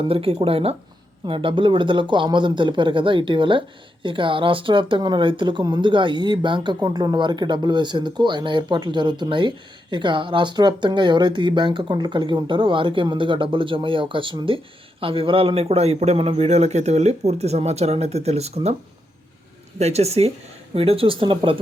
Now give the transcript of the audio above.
అందరికీ కూడా ఆయన డబ్బులు విడుదలకు ఆమోదం తెలిపారు కదా ఇటీవలే. ఇక రాష్ట్ర వ్యాప్తంగా ఉన్న రైతులకు ముందుగా ఈ బ్యాంక్ అకౌంట్లు ఉన్న వారికి డబ్బులు వేసేందుకు ఆయన ఏర్పాట్లు జరుగుతున్నాయి. ఇక రాష్ట్ర వ్యాప్తంగా ఎవరైతే ఈ బ్యాంక్ అకౌంట్లు కలిగి ఉంటారో వారికే ముందుగా డబ్బులు జమ అయ్యే అవకాశం ఉంది. ఆ వివరాలన్నీ కూడా ఇప్పుడే మనం వీడియోలోకి అయితే వెళ్ళి పూర్తి సమాచారాన్ని అయితే తెలుసుకుందాం. దయచేసి వీడియో చూస్తున్న ప్రతి